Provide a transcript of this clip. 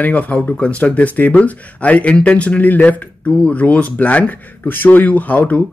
Of how to construct these tables. I intentionally left two rows blank to show you how to